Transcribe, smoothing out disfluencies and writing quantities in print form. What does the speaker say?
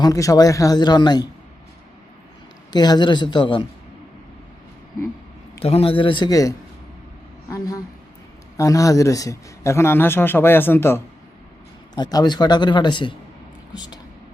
তখন কি সবাই হাজির হন নাই? কে হাজির হয়েছে তখন? তখন হাজির হয়েছে কে? আনহা। আনহা হাজির হয়েছে। এখন আনহা সহ সবাই আছেন তো? আর তাবিজ কয়টা করে ফাটাইছে? 21টা।